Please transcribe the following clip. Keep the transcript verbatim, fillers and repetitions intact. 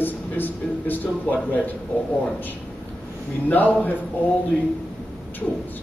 Is, is, is still quite red or orange. We now have all the tools.